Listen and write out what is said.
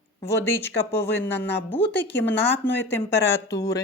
Водичка повинна набути кімнатної температури.